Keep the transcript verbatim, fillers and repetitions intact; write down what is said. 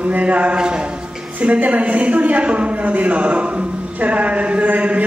Era, si metteva in sintonia con ognuno di loro. C'era il, il mio